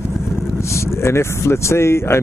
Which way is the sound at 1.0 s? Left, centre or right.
Left.